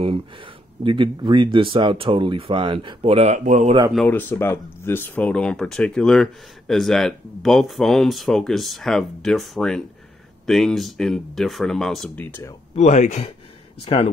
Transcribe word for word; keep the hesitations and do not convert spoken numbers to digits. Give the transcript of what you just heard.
You could read this out totally fine. But uh, well, what I've noticed about this photo in particular is that both phones focus have different things in different amounts of detail. Like, it's kind of